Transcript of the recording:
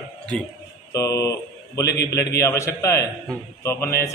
जी। तो बोले कि ब्लड की आवश्यकता है, तो अपन ने।